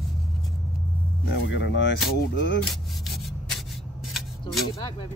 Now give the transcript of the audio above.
Now we got a nice hole dug. So we get back, baby.